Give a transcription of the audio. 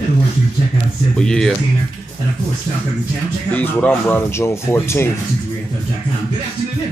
But yeah, these what I'm running June 14th.